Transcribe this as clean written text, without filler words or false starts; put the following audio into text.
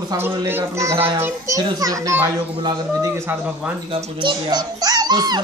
सामान लेकर अपने घर आया। फिर उसने अपने भाइयों को बुलाकर विधि के साथ भगवान जी का पूजन किया। उस।